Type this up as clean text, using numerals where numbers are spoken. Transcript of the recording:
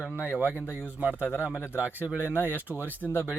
ಯಾವಾಗಿಂದ ಯೂಸ್ ಮಾಡ್ತಾ ಇದ್ದಾರೆ, ಆಮೇಲೆ ದ್ರಾಕ್ಷಿ ಬೆಳೆನ ಎಷ್ಟು ವರ್ಷದಿಂದ ಬೆಳೆ.